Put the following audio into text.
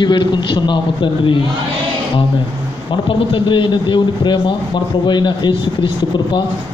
వేడుకుంటున్నాము తండ్రి, ఆమేన్. మన పరమ తండ్రి అయిన దేవుని ప్రేమ, మన ప్రభు అయిన యేసుక్రీస్తు కృప,